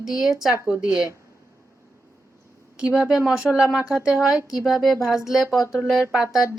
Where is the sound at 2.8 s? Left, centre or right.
Centre.